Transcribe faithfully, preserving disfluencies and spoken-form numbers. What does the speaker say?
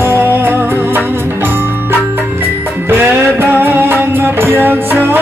Bebang.